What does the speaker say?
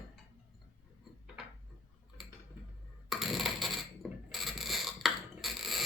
(no speech)